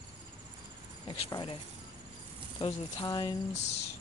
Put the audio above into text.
Next Friday. Those are the times.